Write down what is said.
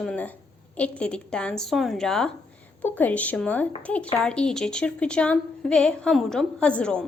Ekledikten sonra bu karışımı tekrar iyice çırpacağım ve hamurum hazır olmuş.